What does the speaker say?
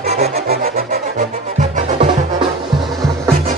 (no speech)